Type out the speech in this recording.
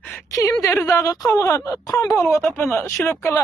Кийимдери дагы калган, кан болуп атат мына шлепкалар.